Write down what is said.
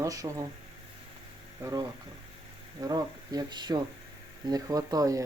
Нашого рака. Рак, якщо не вистачає.